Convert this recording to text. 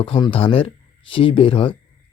যখন ধানের শীষ বের হয়।